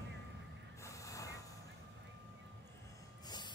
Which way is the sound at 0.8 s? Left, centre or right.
Centre.